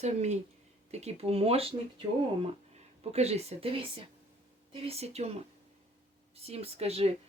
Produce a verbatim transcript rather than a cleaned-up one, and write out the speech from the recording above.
Це мій такий помощник Тьома. Покажися, дивися, дивися, Тьома. Всім скажи.